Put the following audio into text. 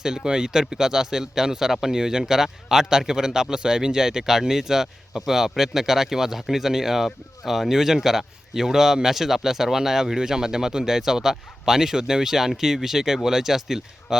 असेल किंवा इतर पिकाचा असेल, त्यानुसार आपण नियोजन करा. 8 तारखेपर्यंत आपलं सोयाबीन जे आहे ते काढणीचा प्रयत्न करा किंवा झाकणीचं नियोजन करा. एवढा मॅसेज आपल्या सर्वांना या व्हिडिओच्या माध्यमातून द्यायचा होता. पाणी शोधण्याविषयी आणखी विषय काही बोलायचे असतील.